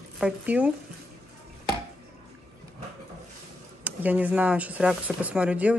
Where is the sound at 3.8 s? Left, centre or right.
Centre.